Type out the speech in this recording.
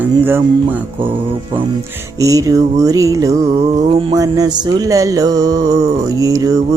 గంగమ్మ కోపం. ఇరువురిలో మనసులలో.